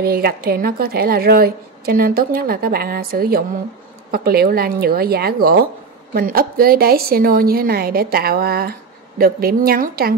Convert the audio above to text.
Vì gạch thì nó có thể là rơi, cho nên tốt nhất là các bạn sử dụng vật liệu là nhựa giả gỗ. Mình úp cái đáy xeno như thế này để tạo được điểm nhấn trang.